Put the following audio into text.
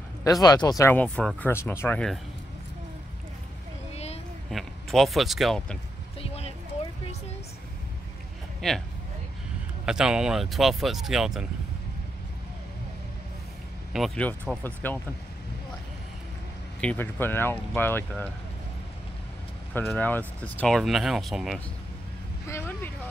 This is what I told Sarah I want for Christmas right here. Yeah. Yeah, 12-foot skeleton. So you want it for Christmas? Yeah. I told him I wanted a 12-foot skeleton. You know what you do with a 12-foot skeleton? What? Can you picture putting it out by like the... Put it out, it's taller than the house almost. It would be taller.